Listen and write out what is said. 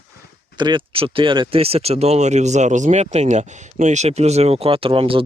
3-4 тисячі доларів за розмитнення. Ну і ще плюс евакуатор вам за.